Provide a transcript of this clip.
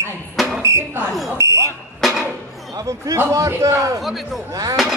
Eins. Auf den Pfiff warten. Auf den Pfiff warten. Nein.